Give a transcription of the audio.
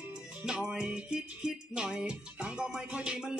หน่อยคิดคิดหน่อย ตังก็ไม่ค่อยมีมัน